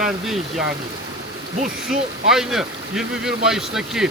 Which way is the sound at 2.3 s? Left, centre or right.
Centre.